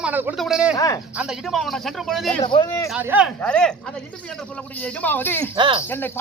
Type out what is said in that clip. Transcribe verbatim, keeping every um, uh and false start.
கொடுத்த உடனே ஆ. அந்த இடும்பாவனம் சென்ற பொழுது சென்ற பொழுது யாரு? யாரு? அந்த இடும்பி என்று சொல்லக்கூடிய இடும்பாவதி ஆ. என்னை.